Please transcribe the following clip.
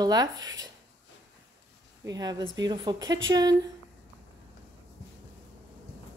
The left, we have this beautiful kitchen.